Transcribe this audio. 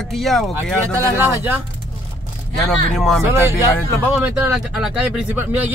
Aquí ya, porque ya están las lajas ya. Ya nos vinimos a meter bien adentro. Los vamos a meter a la calle principal. Mira.